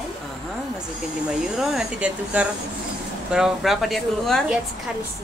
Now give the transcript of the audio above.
Aha, masukin 5 euro, nanti dia tukar berapa berapa dia keluar. Jetzt kann ich.